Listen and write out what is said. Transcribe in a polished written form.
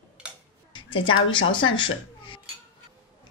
再加入一勺蒜水。